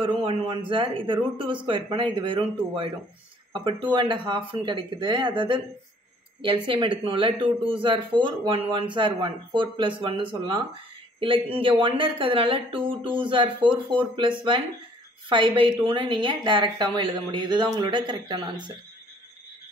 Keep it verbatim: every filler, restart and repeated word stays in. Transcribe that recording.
வரும் one one jar. இதை root டூவை ஸ்கொயர் பண்ணால் இது வெறும் டூ ஆகிடும். அப்போ டூ அண்ட் ஹாஃப்னு கிடைக்குது. அதாவது LCM எடுக்கணும்ல, two twos are four, one ones are one, four plus ஒன்னு சொல்லலாம். இல்லை இங்கே ஒன் இருக்கிறதுனால two twos are four, four plus one five by டூன்னு நீங்கள் டேரெக்டாகவும் எழுத முடியும். இதுதான் உங்களோட கரெக்டான ஆன்சர்.